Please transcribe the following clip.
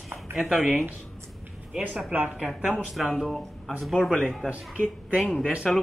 Então, gente, essa placa está mostrando as borboletas que tem dessa.